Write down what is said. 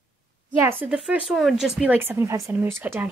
Yeah, so the first one would just be like 75 centimeters cut down.